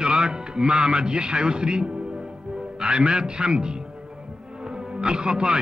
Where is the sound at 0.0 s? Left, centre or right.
Right.